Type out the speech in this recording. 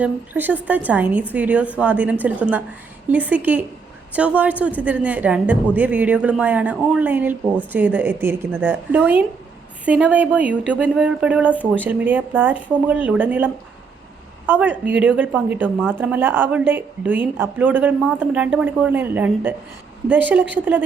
പ്രശസ്ത Chinese video സ്വാധീനം ചെലുത്തുന്ന ലിസിക്ക് ചൊവ്വാഴ്ച ഉച്ചതിരിഞ്ഞ് രണ്ട് പുതിയ വീഡിയോകളുമായാണ് ഓൺലൈനിൽ പോസ്റ്റ് ചെയ്ത് എത്തിയിരിക്കുന്നത്. ഡോയിൻ, സിന വെയ്ബോ, യൂട്യൂബ് എന്നിവയുൾപ്പെടെയുള്ള സോഷ്യൽ മീഡിയ പ്ലാറ്റ്ഫോമുകളിലുടനീളം അവൾ വീഡിയോകൾ പങ്കിട്ടു. മാത്രമല്ല, അവളുടെ ഡുയിൻ അപ്ലോഡുകൾ മാത്രം 2 മണിക്കൂറിനുള്ളിൽ 2 ദശലക്ഷത്തിലധികം.